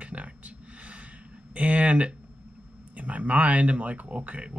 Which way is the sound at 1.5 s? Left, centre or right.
Right.